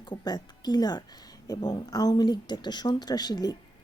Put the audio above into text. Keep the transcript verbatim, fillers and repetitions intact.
Psychopath, কিলার এবং আওয়ামী লীগটা একটা সন্ত্রাসী লীগ।